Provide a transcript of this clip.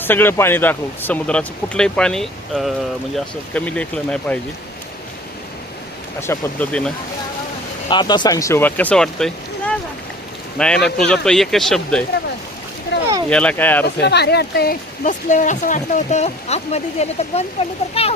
सगळं पाणी दाखवू. समुद्राचं कुठलंही पाणी म्हणजे असं कमी लेखलं नाही पाहिजे अशा पद्धतीनं. आता सांग शोभा, कसं वाटतंय? नाही नाही, तुझा तो एकच शब्द आहे, याला काय अर्थ आहे? भारी वाटतंय. बसले असं वाटलं होतं आतमध्ये गेले तर बंद पडले तर काय.